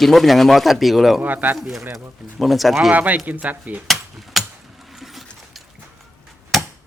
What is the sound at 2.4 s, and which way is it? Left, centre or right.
Speech, centre.